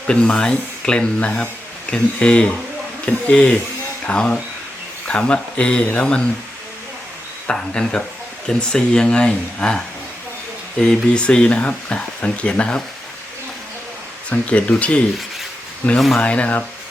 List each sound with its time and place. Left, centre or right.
0.1 s speech: centre
7.4 s speech: centre
14.3 s speech: left